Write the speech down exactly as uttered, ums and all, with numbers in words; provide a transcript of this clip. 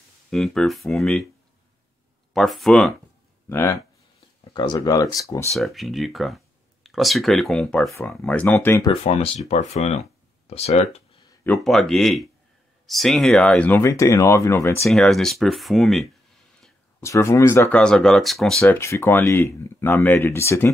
Um perfume parfum, né? A casa Galaxy Concept indica, classifica ele como um parfum, mas não tem performance de parfum não, tá certo? Eu paguei cem reais, noventa e nove reais e noventa centavos, cem reais nesse perfume. Os perfumes da casa Galaxy Concept ficam ali na média de setenta.